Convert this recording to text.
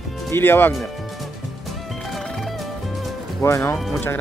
Ilya Wagner. Bueno, muchas gracias.